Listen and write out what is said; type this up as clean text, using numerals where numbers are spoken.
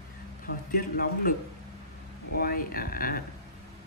Thời tiết nóng nực, oi ả.